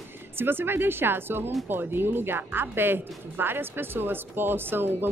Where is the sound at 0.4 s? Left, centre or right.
Right.